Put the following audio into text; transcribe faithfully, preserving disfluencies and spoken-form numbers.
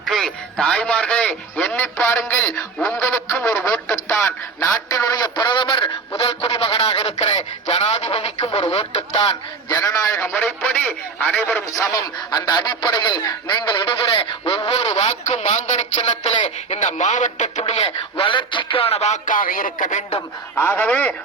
தாய்மார்களே, எண்ணி பாருங்கள், உங்களுக்கும் ஒரு ஓட்டுத்தான். நாட்டினுடைய பிரதமர் முதல் குடிமகனாக இருக்கிற ஜனாதிபதிக்கும் ஒரு ஓட்டுத்தான். ஜனநாயக முறைப்படி அனைவரும் சமம். அந்த அடிப்படையில் நீங்கள் இடுகிற ஒவ்வொரு வாக்கும் மாங்கனி சின்னத்திலே இந்த மாவட்டத்துடைய வளர்ச்சிக்கான வாக்காக இருக்க வேண்டும். ஆகவே.